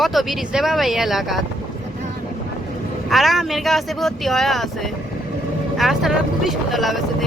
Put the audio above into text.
কত ব্রিজ রে বাবা এই এলাকা, আর আমের গাছে ভর্তি হয়ে আছে। রাস্তাটা খুবই সুন্দর লাগছে।